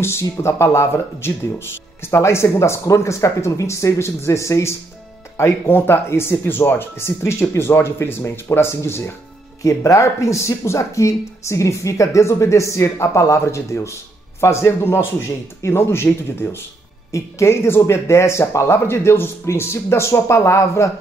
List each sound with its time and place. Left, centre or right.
0.0 s speech: left
5.4 s speech: left
9.6 s speech: left
18.7 s speech: left